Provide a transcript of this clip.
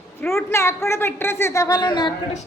Fruit నాకు కూడా పెట్టరా, సీతాఫలం నాకు కూడా.